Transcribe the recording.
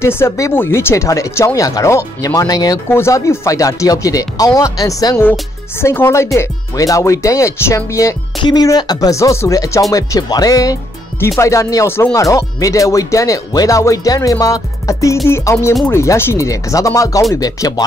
တင်ဆက်ပေးဖို့ရွေးချယ်ထားတဲ့အကြောင်းအရာကတော့မြန်မာနိုင်ငံကိုစားပြုဖိုက်တာတယောက်ဖြစ်တဲ့အောင်လအန်ဆန်းကိုစိန်ခေါ်လိုက်တဲ့ဝေသာဝိတ်တန်းရဲ့ချန်ပီယံခီမီရန်အဘဇော့ဆိုတဲ့အကြောင်းပဲဖြစ်ပါတယ်။ဒီဖိုက်တာနှစ်ယောက်စလုံးကတော့မီဒယ်ဝိတ်တန်းနဲ့ဝေသာဝိတ်တန်းတွေမှာအသီးသီးအောင်မြင်မှုတွေရရှိနေတဲ့ကစားသမားကောင်းတွေပဲဖြစ်ပါ